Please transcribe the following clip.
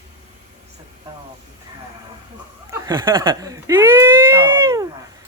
สตอค่ะ สตอค่ะ